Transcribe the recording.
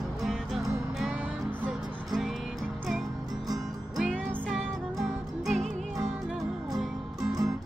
The weatherman says rainy day. We'll saddle up and be on our way.